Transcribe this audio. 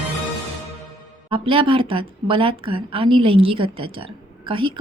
आपल्या भारतात बलात्कार आणि लैंगिक अत्याचार काही.